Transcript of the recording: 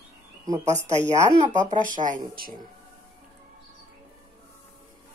Мы постоянно попрошайничаем.